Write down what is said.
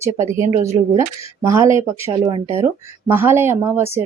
15 రోజులు కూడా మహాలయ పక్షాలు అంటారు. మహాలయ అమావాస్య.